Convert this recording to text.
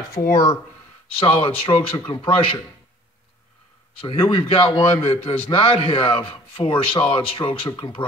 Four solid strokes of compression. So here we've got one that does not have four solid strokes of compression.